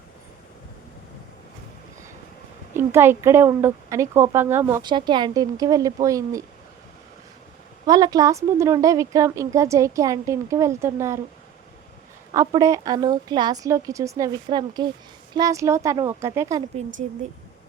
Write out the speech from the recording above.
ఇంకా ఇక్కడే ఉండు అని కోపంగా మోక్ష క్యాంటీన్కి వెళ్ళిపోయింది. వాళ్ళ క్లాస్ ముందు నుండే విక్రమ్ ఇంకా జై క్యాంటీన్కి వెళ్తున్నారు. అప్పుడే అను క్లాస్లోకి చూసిన విక్రమ్కి క్లాస్లో తను ఒక్కతే కనిపించింది.